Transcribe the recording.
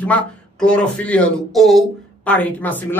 Clorofiliano ou parênquima assimilador.